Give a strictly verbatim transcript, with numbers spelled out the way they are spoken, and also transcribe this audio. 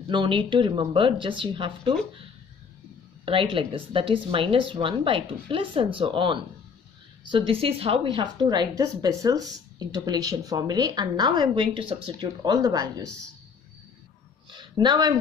No need to remember, just you have to write like this, that is minus one by two plus and so on. So this is how we have to write this Bessel's interpolation formula, and now I am going to substitute all the values. Now I am